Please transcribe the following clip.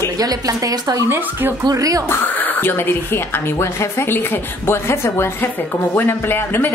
Yo le planteé esto a Inés, ¿qué ocurrió? Yo me dirigí a mi buen jefe y le dije: buen jefe, buen jefe, como buen empleado, no me